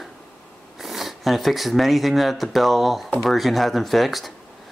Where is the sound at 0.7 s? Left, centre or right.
Centre.